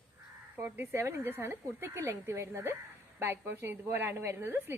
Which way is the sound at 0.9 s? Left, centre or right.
Right.